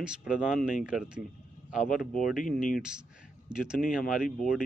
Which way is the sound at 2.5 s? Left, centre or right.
Left.